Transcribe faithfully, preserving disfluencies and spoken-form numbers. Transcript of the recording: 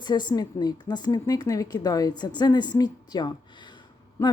Це смітник. На смітник не викидається, це не сміття.